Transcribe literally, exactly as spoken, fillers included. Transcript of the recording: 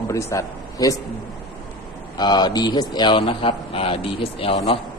บริษัท H เอ่อ ดี เอช แอล นะครับอ่า ดี เอช แอล เนาะ